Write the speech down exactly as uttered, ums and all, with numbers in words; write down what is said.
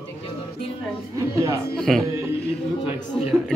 Different. Yeah, it looks like, yeah.